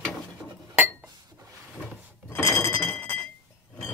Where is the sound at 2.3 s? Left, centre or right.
Left.